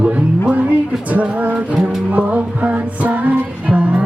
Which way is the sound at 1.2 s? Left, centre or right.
Right.